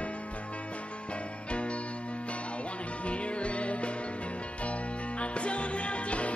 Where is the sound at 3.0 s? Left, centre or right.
Left.